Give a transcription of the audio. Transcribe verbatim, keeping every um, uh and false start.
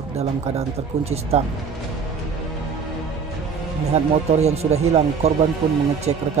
Dalam keadaan terkunci stang. Melihat motor yang sudah hilang, korban pun mengecek rekan.